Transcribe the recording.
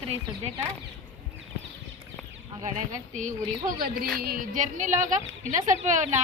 ರೀ ಸದ್ಯಕ್ಕ ಆ ಗಾಡ್ಯಾಗ ಹತ್ತಿ ಊರಿಗೆ ಹೋಗೋದ್ರಿ. ಜರ್ನಿ ಲಾಗ ಇನ್ನ ಸ್ವಲ್ಪ.